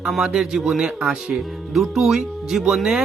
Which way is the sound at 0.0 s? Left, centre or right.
Centre.